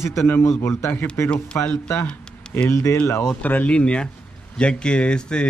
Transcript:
Sí tenemos voltaje, pero falta el de la otra línea, ya que este